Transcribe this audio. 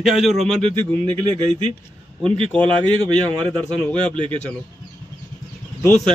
जो रमन रेती घूमने के लिए गई थी, उनकी कॉल आ गई है कि भैया हमारे दर्शन हो गए, अब लेके चलो। दो।